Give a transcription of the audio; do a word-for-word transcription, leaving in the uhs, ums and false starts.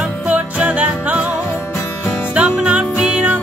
Porch of that home, stomping our feet on.